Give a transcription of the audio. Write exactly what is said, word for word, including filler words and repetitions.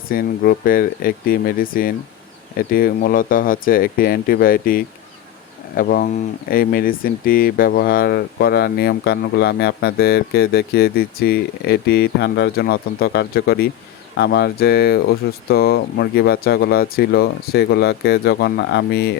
গ্রুপের একটি মেডিসিন। এটি মূলত হচ্ছে একটি অ্যান্টিবায়োটিক এবং এই মেডিসিনটি ব্যবহার করার নিয়মকানুনগুলো আমি আপনাদেরকে দেখিয়ে দিচ্ছি। এটি ঠান্ডার জন্য অত্যন্ত কার্যকরী। আমার যে অসুস্থ মুরগি বাচ্চাগুলো ছিল, সেগুলোকে যখন আমি।